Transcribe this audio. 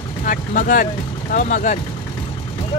Magad. Tama, Magad.